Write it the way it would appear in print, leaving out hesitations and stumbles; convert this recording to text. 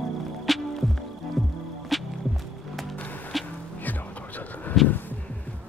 He's coming towards us.